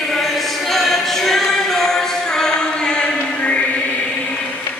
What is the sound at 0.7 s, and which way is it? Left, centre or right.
Music, centre.